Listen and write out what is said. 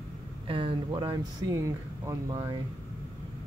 And what I'm seeing on my